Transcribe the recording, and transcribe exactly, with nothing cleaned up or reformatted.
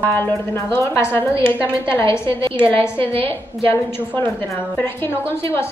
Al ordenador, pasarlo directamente a la S D y de la S D ya lo enchufo al ordenador. Pero es que no consigo hacer